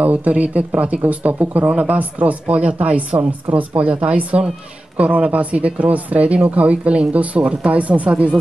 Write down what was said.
Autoritet, prati ga u stopu Corona Bas, kroz polja Tyson, skroz polja Tyson, Corona Bas ide kroz sredinu kao i Kvelindo Sur. Tyson sad izlazi.